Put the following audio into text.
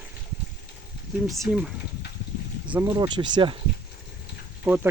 Тим всім заморочився. Отак.